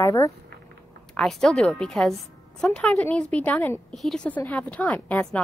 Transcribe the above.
I still do it because sometimes it needs to be done and he just doesn't have the time. And it's not.